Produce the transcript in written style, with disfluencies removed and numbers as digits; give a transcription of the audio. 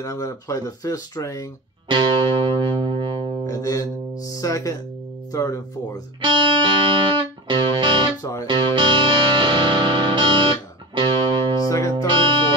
I'm going to play the fifth string, and then second, third, and fourth. I'm sorry. Yeah. Second, third, and fourth.